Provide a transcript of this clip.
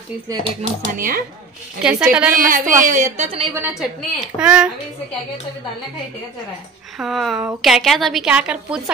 Piece ले देख मसानिया। कैसा कलर मस्त हुआ। अभी इतना नहीं बना चटनी। हाँ। अभी इसे क्या क्या अभी डालने का ही जरा। हाँ, क्या क्या अभी क्या कर पूछ।